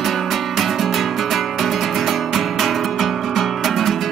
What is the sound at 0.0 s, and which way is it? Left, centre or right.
Music, centre.